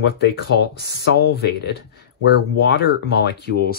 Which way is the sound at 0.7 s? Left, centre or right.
Left.